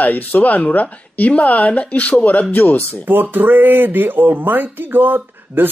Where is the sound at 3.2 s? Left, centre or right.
Right.